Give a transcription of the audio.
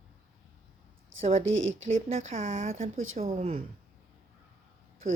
สวัสดีอีกคลิปนะคะท่านผู้ชม